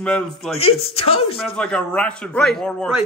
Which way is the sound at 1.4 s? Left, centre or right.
Centre.